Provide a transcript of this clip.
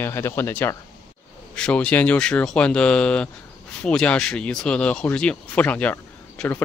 还得换点件儿。首先就是换的副驾驶一侧的后视镜副厂件，这是副。